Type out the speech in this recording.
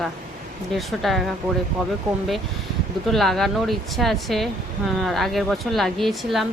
150 টাকা করে। কবে কমবে? দুটো লাগানোর ইচ্ছা আছে। আর আগের বছর লাগিয়েছিলাম।